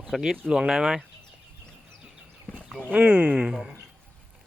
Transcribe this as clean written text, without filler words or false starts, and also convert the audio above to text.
สกิดหลวงได้ไหม อืม